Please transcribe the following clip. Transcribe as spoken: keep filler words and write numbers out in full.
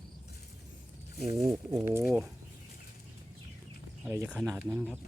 โอ้โอ้ อะไรจะขนาดนั้นครับ